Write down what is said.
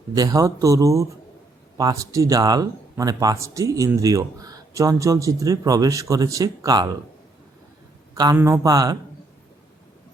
দেহ তরুর পাঁচটি ডাল মানে পাঁচটি ইন্দ্রিয়, চঞ্চল চিত্রে প্রবেশ করেছে কাল। কাহ্নপার।